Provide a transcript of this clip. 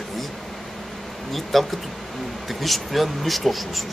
Ние там като техническо няма нищо общо не.